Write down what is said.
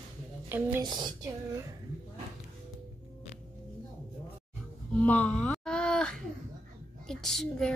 And Mr. Ma. It's very.